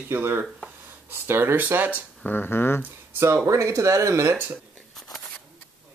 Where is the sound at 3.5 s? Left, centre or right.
Right.